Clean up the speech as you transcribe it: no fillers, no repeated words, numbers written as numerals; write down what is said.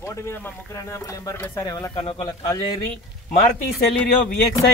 Board మీద మా ముగ్గురు అన్నదమ్ముల నెంబర్లు సార్, ఎవరికి కనుక్కోవాలి కాల్ చేయరి. మారుతి సెలీరియో VXI.